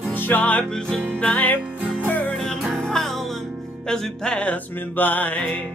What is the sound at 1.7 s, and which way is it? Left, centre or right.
Music, right.